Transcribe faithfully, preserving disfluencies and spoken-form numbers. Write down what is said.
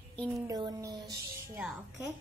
Indonesia, oke?